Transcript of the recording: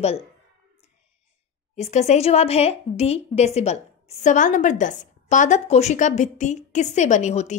इसका सही जवाब है डी डेसिबल। सवाल नंबर 10, पादप कोशिका भित्ति किससे बनी होती?